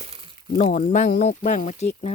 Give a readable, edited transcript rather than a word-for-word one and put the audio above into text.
หนอนบ้างนกบ้างมาจิกนะ